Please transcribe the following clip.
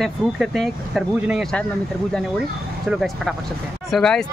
Fruit लेते हैं, एक तरबूज नहीं है शायद, मम्मी तरबूज लाने बोली। चलो गाइस फटाफट चलते हैं। So guys.